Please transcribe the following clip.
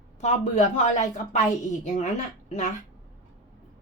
พอเบื่อพออะไรก็ไปอีกอย่างนั้นนะ